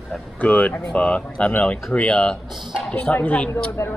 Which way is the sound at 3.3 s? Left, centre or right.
Left.